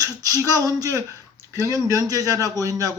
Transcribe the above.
지가 언제 병역 면제자라고 했냐고.